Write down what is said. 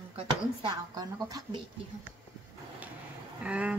Coi thử sao, coi nó có khác biệt gì không.